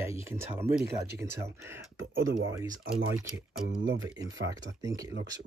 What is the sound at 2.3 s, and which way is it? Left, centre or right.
Speech, right.